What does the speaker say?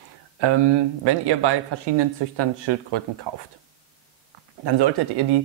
Wenn ihr bei verschiedenen Züchtern Schildkröten kauft, dann solltet ihr die